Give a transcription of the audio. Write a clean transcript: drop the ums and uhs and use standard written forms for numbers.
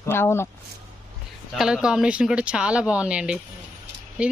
అవును, colour combination కూడా చాలా బాగున్నాయండి. ఇది.